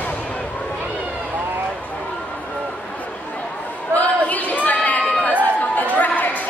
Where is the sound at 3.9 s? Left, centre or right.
Left.